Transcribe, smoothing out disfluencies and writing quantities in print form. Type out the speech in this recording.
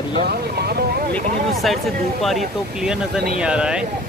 लेकिन अभी उस साइड से धूप आ रही है तो क्लियर नज़र नहीं आ रहा है।